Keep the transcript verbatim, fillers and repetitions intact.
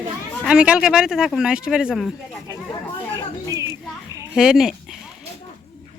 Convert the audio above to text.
আমি কালকে বাড়িতে থাকবো না, এসটি বাড়ি যাবো। হে নে।